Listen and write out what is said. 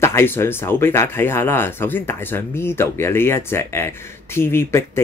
戴上手俾大家睇下啦。首先戴上 Mido 嘅呢一隻TV Big Day。